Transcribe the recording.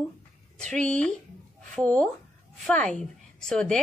3, 4, 5. So there